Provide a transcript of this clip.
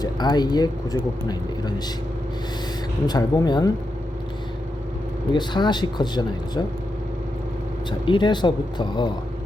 I의 9제곱분의 1 이런 식. 그럼 잘 보면 이게 4씩 커지잖아요. 그죠? 자, 1에서부터.